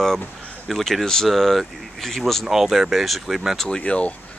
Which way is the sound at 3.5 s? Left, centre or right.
Centre.